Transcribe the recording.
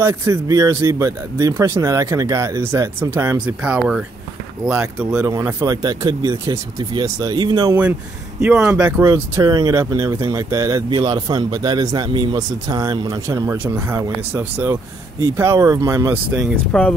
Like his BRZ, but the impression that I kind of got is that sometimes the power lacked a little, and I feel like that could be the case with the Fiesta. Even though when you are on back roads tearing it up and everything like that, that'd be a lot of fun, but that is not me most of the time when I'm trying to merge on the highway and stuff. So the power of my Mustang is probably